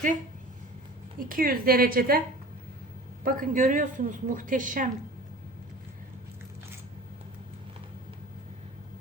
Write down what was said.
200 derecede. Bakın görüyorsunuz, muhteşem.